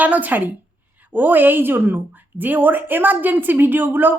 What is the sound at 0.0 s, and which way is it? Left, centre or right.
A woman's voice, right.